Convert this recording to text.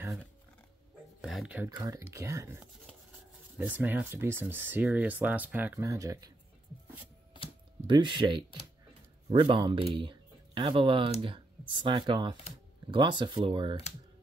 Have bad code card again. This may have to be some serious last pack magic. Boost Shake, Ribombee, Avalugg, Slakoth, Gossifleur,